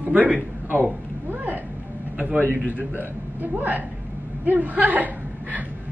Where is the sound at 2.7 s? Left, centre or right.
Right.